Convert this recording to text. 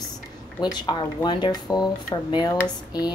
which are wonderful for males and